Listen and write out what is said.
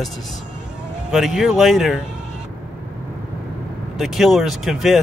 Justice. But a year later, the killers confessed.